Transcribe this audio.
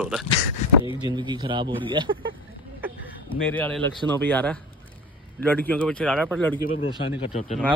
एक जिंदगी खराब हो रही है। मेरे वाले लक्षणों पे आ रहा है, लड़कियों के पीछे आ रहा है, पर लड़कियों पे भरोसा नहीं करते होते।